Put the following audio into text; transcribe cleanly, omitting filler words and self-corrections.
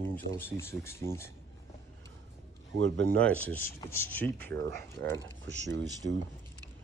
I don't see 16s. Would have been nice. It's cheap here, man, for shoes, dude.